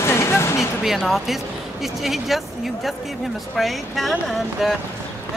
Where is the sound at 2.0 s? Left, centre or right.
Centre.